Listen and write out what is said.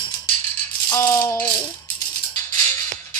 Oh.